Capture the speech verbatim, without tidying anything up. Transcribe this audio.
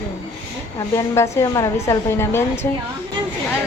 આ બેન બા છે, અમારા વિશાલભાઈના બેન છે.